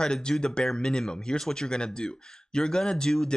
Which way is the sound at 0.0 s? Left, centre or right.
Left.